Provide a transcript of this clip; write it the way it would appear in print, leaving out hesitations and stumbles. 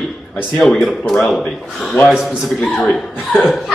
I see how we get a plurality, but why specifically three?